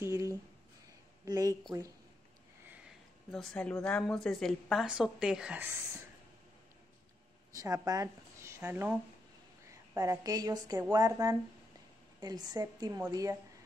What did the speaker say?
City, Lakeway. Los saludamos desde El Paso, Texas. Shabbat Shalom para aquellos que guardan el séptimo día.